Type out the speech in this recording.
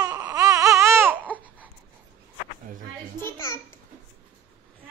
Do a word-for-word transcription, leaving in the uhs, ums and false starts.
अच्छा।